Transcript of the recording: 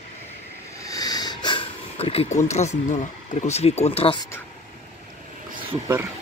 Cred că e contrast din ăla. Cred că o să fie contrast. Super.